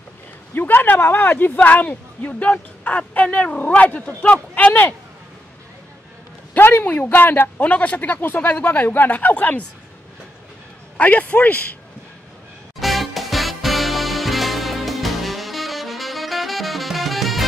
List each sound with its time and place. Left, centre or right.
0.6 s speech: left
6.5 s speech: left
11.0 s speech: left
12.7 s music: centre